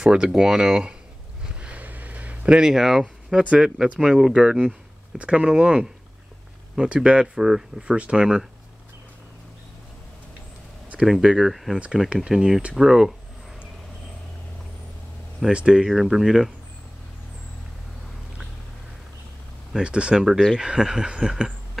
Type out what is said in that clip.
For the guano. But anyhow, that's it. That's my little garden. It's coming along. Not too bad for a first timer. It's getting bigger and it's going to continue to grow. Nice day here in Bermuda. Nice December day.